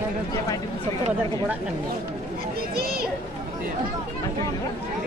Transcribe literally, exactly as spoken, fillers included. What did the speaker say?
सत्तर हजार को बड़ा।